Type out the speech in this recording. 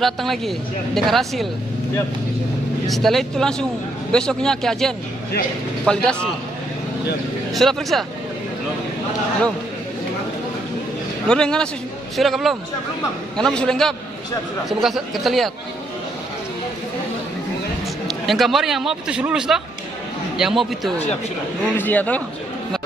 Datang lagi, dengar hasil. Siap. Setelah itu langsung besoknya ke agen. Siap. Validasi. Siap. Sudah periksa? Belum. Belum. Nurdin, ngana sudah ka belum? Siap, belum, Bang. Ngana su lengkap? Siap, sudah. Coba kita lihat. Yang kemarin yang mop itu su lulus toh? Yang mop itu. Siap, sudah. Lulus dia toh?